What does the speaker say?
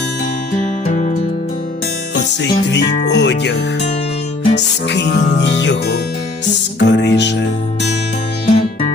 Оцей твій одяг, скинь його скоріше.